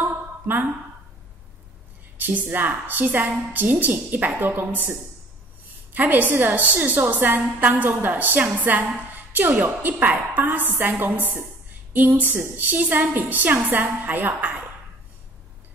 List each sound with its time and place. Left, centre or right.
0.0 s a sound: right
2.1 s a woman's voice: right
5.9 s a woman's voice: right